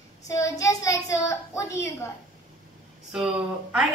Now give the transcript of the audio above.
So just like so, what do you got? So I